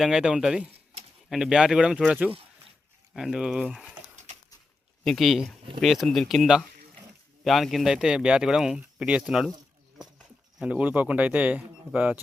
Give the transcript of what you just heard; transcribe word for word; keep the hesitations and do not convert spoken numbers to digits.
విధంగా అయితే ఉంటుంది. అండ్ బ్యాటరీ కూడా చూడొచ్చు. అండ్ దీనికి ఫిట్ చేస్తుంది. దీని కింద ఫ్యాన్ కింద అయితే బ్యాటరీ కూడా ఫిట్ చేస్తున్నాడు. అండ్ ఊడిపోకుండా అయితే ఒక.